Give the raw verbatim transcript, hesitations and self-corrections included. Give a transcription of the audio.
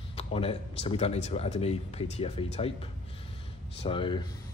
on it, so we don't need to add any P T F E tape. So.